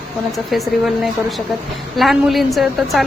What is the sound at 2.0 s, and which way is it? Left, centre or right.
A woman's voice, centre.